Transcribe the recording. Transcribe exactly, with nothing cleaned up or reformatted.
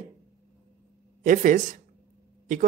F S.